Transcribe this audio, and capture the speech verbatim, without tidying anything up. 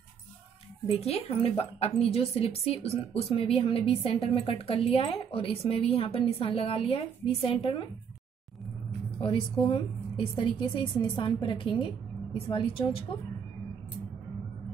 देखिए हमने अपनी जो स्लिप सी उस, उसमें भी हमने बीच सेंटर में कट कर लिया है और इसमें भी यहाँ पर निशान लगा लिया है बीच सेंटर में। और इसको हम इस तरीके से इस निशान पर रखेंगे, इस वाली चोंच को।